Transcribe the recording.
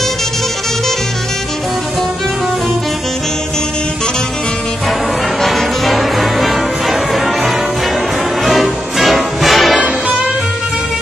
(no speech)